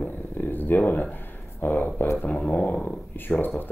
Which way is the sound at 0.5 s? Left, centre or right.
Left.